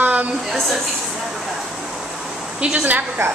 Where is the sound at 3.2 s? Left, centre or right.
Right.